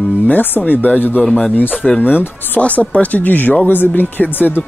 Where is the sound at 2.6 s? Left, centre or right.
Left.